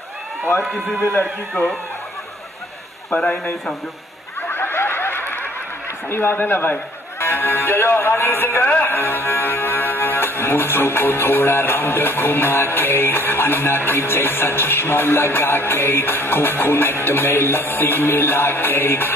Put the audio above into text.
और किसी भी लड़की को पराई नहीं समझो। सही बात है ना भाई? Yo, yo, Honey Singer. मूछों को थोड़ा राउंड घुमा के, अन्ना की जैसा चश्मा लगा के, कोकोनट में लस्सी मिला के।